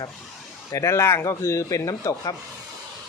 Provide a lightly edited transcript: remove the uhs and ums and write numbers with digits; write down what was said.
แต่ด้านล่างก็คือเป็นน้ำตกครับ